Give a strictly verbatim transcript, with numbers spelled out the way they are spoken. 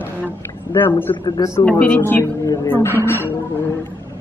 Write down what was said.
Да, мы только готовы. Аперитив. Ели. Мгм.